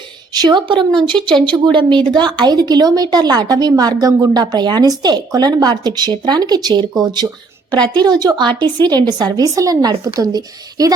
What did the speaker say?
శివపురం నుంచి చెంచుగూడెం మీదుగా 5 కిలోమీటర్ల అటవీ మార్గం గుండా ప్రయాణిస్తే కొలను భారతి క్షేత్రానికి చేరుకోవచ్చు. ప్రతిరోజు ఆర్టీసీ 2 సర్వీసులను నడుపుతుంది. ఇది.